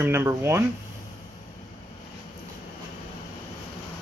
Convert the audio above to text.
Number 1.